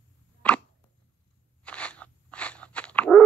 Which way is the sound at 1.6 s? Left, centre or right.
Centre.